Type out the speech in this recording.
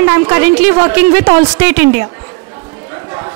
And I'm currently working with Allstate India.